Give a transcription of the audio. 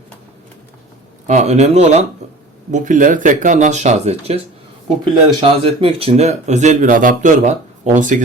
Ha, önemli olan bu pilleri tekrar nasıl şarj edeceğiz? Bu pilleri şarj etmek için de özel bir adaptör var. 18.